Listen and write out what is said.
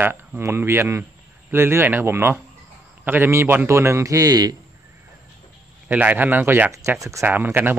หมุนเวียนเรื่อยๆนะครับผมเนาะ แล้วก็จะมีบอลตัวหนึ่งที่ หลายๆท่านนั้นก็อยากจะศึกษาเหมือนกันนะครับ